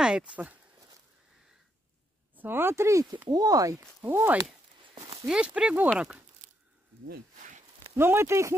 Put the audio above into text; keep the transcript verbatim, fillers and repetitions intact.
Смотрите, ой, ой, весь пригорок. Но мы-то их не